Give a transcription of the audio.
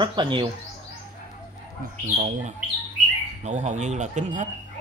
Rất là nhiều. Nụ nè, nụ hầu như là kín hết.